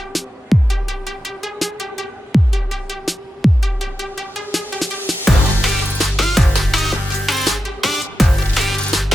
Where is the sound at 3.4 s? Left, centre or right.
Centre.